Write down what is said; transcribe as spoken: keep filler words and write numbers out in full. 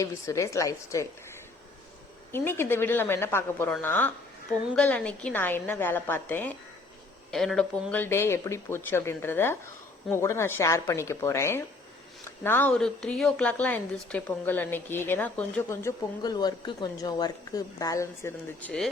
Suresh life style. இன்றைக்கி இந்த video நம்ம என்ன பார்க்க போகிறோம்னா, பொங்கல் அன்னைக்கு நான் என்ன வேலை பார்த்தேன், என்னோட பொங்கல் டே எப்படி போச்சு அப்படின்றத உங்கள் கூட நான் ஷேர் பண்ணிக்க போகிறேன். நான் ஒரு த்ரீ ஓ கிளாக்லாம் எழுந்திரிச்சிட்டேன் பொங்கல் அன்னைக்கு. ஏன்னா கொஞ்சம் கொஞ்சம் பொங்கல் ஒர்க்கு கொஞ்சம் ஒர்க்கு பேலன்ஸ் இருந்துச்சு.